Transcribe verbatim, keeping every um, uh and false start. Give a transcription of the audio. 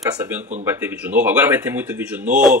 Ficar sabendo quando vai ter vídeo novo. Agora vai ter muito vídeo novo.